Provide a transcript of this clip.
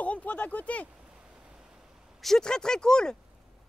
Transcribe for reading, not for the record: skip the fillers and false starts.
Rond-point d'à côté. Je suis très très cool.